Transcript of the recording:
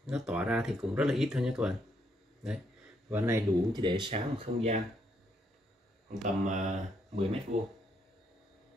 Nó tỏa ra thì cũng rất là ít thôi nhé các bạn. Đấy. Và này đủ để sáng một không gian khoảng tầm 10 mét vuông.